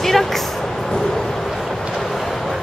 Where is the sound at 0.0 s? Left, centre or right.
Centre.